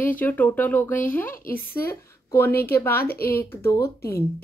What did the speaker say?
ये जो टोटल हो गए हैं इस कोने के बाद 1 2 3।